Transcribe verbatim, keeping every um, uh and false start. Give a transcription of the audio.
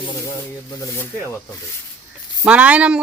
మనకు ఇబ్బందులు ఉంటే వస్తుంటాయి. మా నాయనమ్మ.